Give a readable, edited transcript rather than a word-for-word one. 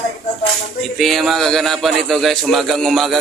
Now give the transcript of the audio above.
Ito yung mga kaganapan dito, guys, umagang umaga.